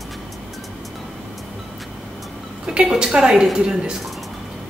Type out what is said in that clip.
これ結構力入れてるんですか？